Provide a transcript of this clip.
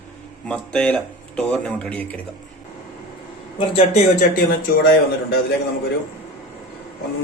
മത്തയില തോരൻ അങ്ങോട്ട് റെഡിയാക്കി എടുക്കാം. ഒരു ചട്ടി ഒന്ന് ചൂടായി വന്നിട്ടുണ്ട്. അതിലേക്ക് നമുക്കൊരു 1.